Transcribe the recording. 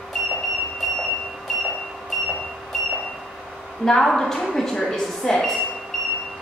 Now the temperature is set.